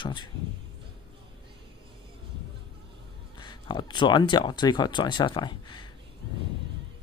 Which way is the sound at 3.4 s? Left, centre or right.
Centre.